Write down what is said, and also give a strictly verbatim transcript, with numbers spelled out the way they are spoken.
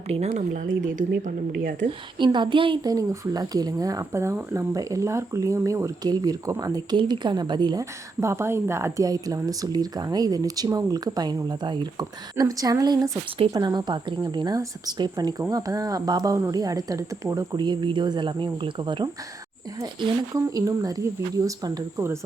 அப்படின்னா நம்மளால் இது எதுவுமே பண்ண முடியாது. இந்த அத்தியாயத்தை நீங்கள் ஃபுல்லாக கேளுங்க. அப்போ தான் நம்ம எல்லாருக்குள்ளேயுமே ஒரு கேள்வி இருக்கும். அந்த கேள்விக்கான பதிலை பாபா இந்த அத்தியாயத்தில் வந்து சொல்லியிருக்காங்க. இது நிச்சயமாக உங்களுக்கு பயனுள்ளதாக இருக்கும். நம்ம சேனலை இன்னும் சப்ஸ்கிரைப் பண்ணாமல் பார்க்குறீங்க அப்படின்னா சப்ஸ்கிரைப் பண்ணிக்கோங்க. அப்போ தான் பாபாவினுடைய அடுத்தடுத்து போடக்கூடிய வீடியோஸ் எல்லாமே உங்களுக்கு வரும். எனக்கும் இன்னும் நிறைய வீடியோஸ் பண்ணுறதுக்கு ஒரு.